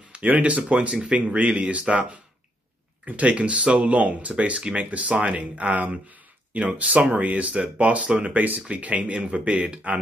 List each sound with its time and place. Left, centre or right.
0.2 s speech: right
1.2 s speech: right
3.9 s speech: right
5.4 s speech: right
8.3 s speech: right